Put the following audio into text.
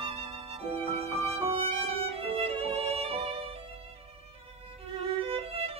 (no speech)